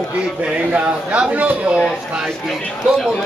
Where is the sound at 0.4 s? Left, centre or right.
Centre.